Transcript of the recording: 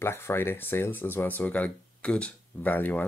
Black Friday sales as well, so we got a good value on.